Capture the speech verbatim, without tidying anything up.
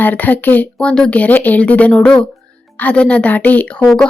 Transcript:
ಅರ್ಧಕ್ಕೆ ಒಂದು ಗೆರೆ ಎಳ್ದಿದೆ ನೋಡು, ಅದನ್ನ ದಾಟಿ ಹೋಗೋ.